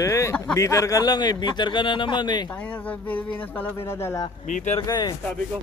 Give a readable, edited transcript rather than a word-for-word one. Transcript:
Eh, bitter ka lang eh. Bitter ka na naman eh. Tayo na sa Pilipinas pala pinadala. Bitter ka eh. Sabi ko,